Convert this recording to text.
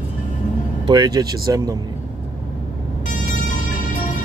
Pojedziecie ze mną.